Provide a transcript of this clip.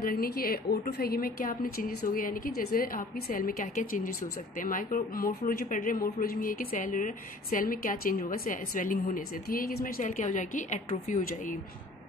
रखने की ऑटोफैगी में क्या आपने चेंजेस हो गए, यानी कि जैसे आपकी सेल में क्या क्या चेंजेस हो सकते हैं। माइक्रो मॉर्फोलॉजी पढ़ रहे हैं, मॉर्फोलॉजी में ये कि सेल में क्या चेंज होगा स्वेलिंग होने से, तो ये कि इसमें सेल क्या हो जाएगी, एट्रोफी हो जाएगी।